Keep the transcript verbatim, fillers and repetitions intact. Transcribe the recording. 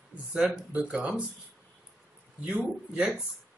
Z becomes U X.